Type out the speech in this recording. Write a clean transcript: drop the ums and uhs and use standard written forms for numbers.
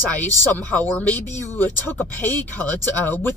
somehow, or maybe you took a pay cut with